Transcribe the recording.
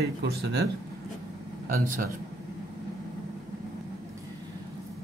এই কোশ্চেনের অ্যান্সার।